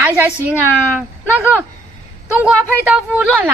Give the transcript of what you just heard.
来才行啊。那个冬瓜配豆腐乱来。